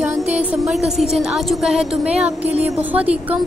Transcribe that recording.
जानते हैं समर का सीजन आ चुका है, तो मैं आपके लिए बहुत ही कम।